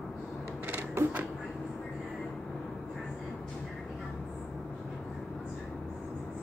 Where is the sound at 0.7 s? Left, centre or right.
Right.